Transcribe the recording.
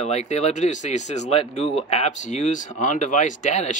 Like they love to do. So it says let Google Apps use on-device data.